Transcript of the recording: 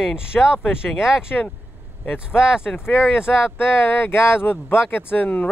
Shellfishing action. It's fast and furious out there. There are guys with buckets and